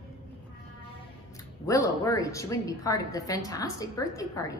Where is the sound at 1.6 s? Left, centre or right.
Centre.